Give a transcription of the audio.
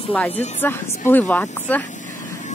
Слазиться, сплываться.